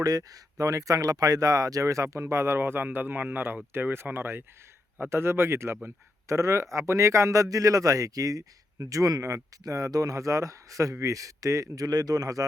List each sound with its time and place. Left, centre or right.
0.0 s speech: right
0.6 s speech: right
6.2 s speech: right
7.5 s speech: right